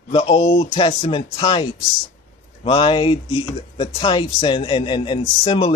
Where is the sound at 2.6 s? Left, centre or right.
Left.